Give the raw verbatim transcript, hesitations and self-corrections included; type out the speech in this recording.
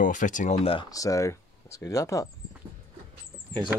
Fitting on there. So let's go do that part. Okay, so